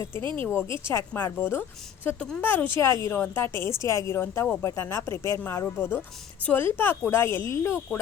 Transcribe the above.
ನೀವು ಹೋಗಿ ಚೆಕ್ ಮಾಡ್ಬೋದು. ಸೊ ತುಂಬ ರುಚಿಯಾಗಿರುವಂಥ, ಟೇಸ್ಟಿಯಾಗಿರುವಂಥ ಒಬ್ಬಟ್ಟನ್ನು ಪ್ರಿಪೇರ್ ಮಾಡ್ಬೋದು. ಸ್ವಲ್ಪ ಕೂಡ ಎಲ್ಲೂ ಕೂಡ.